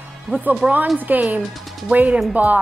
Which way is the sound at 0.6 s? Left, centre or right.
Centre.